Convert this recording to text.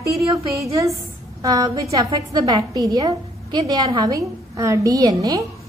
Bacteriophages which affects the bacteria, okay, they are having DNA.